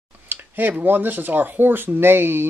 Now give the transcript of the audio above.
Hey everyone, this is our horse neighing.